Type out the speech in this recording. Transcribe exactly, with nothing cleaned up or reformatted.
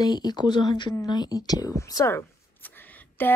Eight equals one hundred ninety-two. So, there.